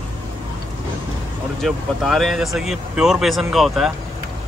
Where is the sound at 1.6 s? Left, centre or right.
Centre.